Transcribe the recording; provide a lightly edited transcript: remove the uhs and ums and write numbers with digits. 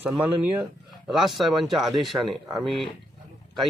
सन्माननीय राजसाहेबांच्या आदेशाने आम्ही काही